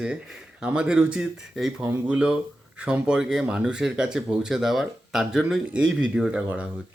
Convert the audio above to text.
আমাদের উচিত এই ফর্মগুলো সম্পর্কে মানুষের কাছে পৌঁছে দেওয়ার, তার জন্যই এই ভিডিওটা করা হচ্ছে।